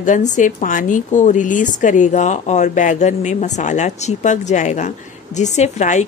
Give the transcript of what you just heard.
बैगन से पानी को रिलीज करेगा और बैगन में मसाला चिपक जाएगा, जिसे फ्राई।